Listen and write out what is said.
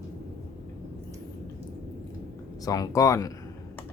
2 ก้อน